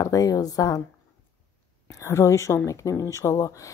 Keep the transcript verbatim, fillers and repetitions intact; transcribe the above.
Ё зан роишон мекунем, иншоллоҳ.